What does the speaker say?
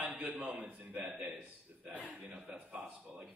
Good moments in bad days, if that's possible. Like.